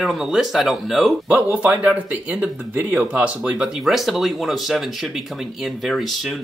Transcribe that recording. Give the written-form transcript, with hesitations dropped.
On the list, I don't know, but we'll find out at the end of the video possibly. But the rest of Elite 107 should be coming in very soon.